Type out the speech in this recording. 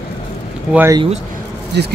हुआ है यूज़, जिसकी।